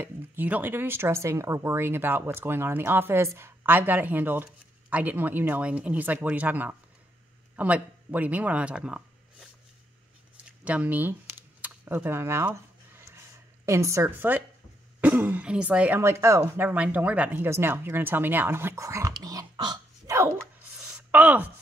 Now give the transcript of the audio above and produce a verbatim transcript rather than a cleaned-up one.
You don't need to be stressing or worrying about what's going on in the office. I've got it handled. I didn't want you knowing. And he's like, what are you talking about? I'm like, what do you mean? What am I talking about? Dumb me. Open my mouth. Insert foot. And he's like, I'm like, oh, never mind. Don't worry about it. And he goes, no, you're gonna tell me now. And I'm like, crap, man. Oh, no. Oh.